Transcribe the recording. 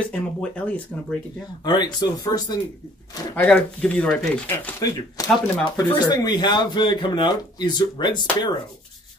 And my boy Elliot's going to break it down. All right, so the first thing... I got to give you the right page. Yeah, thank you. Helping him out, producer. The first thing we have coming out is Red Sparrow.